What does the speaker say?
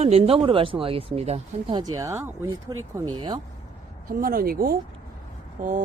랜덤으로 발송하겠습니다. 판타지아 오니토리컴이에요. 3만원이고.